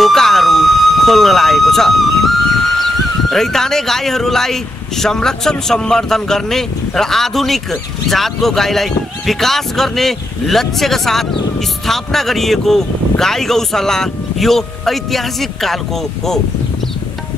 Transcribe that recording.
ढोकाहरू खोल्न लागेको छ। रैथाने गाईहरूलाई संरक्षण सम्वर्धन गर्ने र आधुनिक जातको गाईलाई विकास गर्ने लक्ष्यका साथ स्थापना गरिएको गाई गौशाला यो ऐतिहासिक कालको हो।